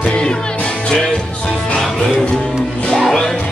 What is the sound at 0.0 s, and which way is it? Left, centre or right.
Music, centre.